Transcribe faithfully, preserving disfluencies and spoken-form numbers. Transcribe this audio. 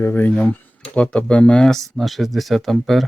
Я вийняв. Плата Б М С на шістдесят ампер.